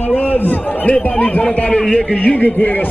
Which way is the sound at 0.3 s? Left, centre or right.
Left.